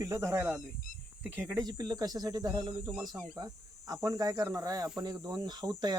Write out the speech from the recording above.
पिल्लं धरायला आलोय. ती खेकड्याची पिल्लं कशासाठी धरायला आलोय तुम्हाला सांगू का? आपण काय करणार आहे, आपण एक दोन हौद तयार.